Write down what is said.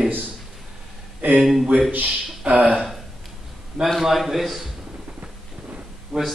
In which men like this were